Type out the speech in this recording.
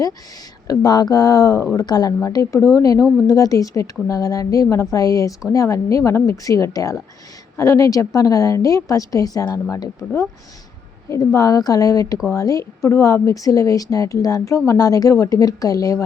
బాగా ఉడకాలన్నమాట. ఇప్పుడు నేను ముందుగా తీసి పెట్టుకున్నా కదండి, మనం ఫ్రై చేసుకొని అవన్నీ మనం మిక్సీ కట్టేయాలి. అదో నేను చెప్పాను కదండి, పసుపు వేసాను అనమాట. ఇప్పుడు ఇది బాగా కలయబెట్టుకోవాలి. ఇప్పుడు ఆ మిక్సీలో వేసిన దాంట్లో నా దగ్గర వట్టిమిరపకాయలు లేవు.